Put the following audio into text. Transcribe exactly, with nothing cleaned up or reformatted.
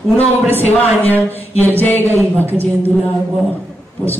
Un hombre se baña y él llega y va cayendo el agua por su